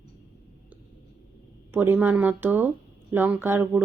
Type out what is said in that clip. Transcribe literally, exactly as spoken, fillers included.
পরিমাণ মতো লঙ্কার গুঁড়ো।